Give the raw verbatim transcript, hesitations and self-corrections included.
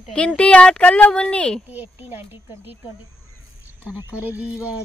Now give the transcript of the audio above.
गिनती याद कर लो Munni. Eighty ninety twenty twenty. तना करे दीवा।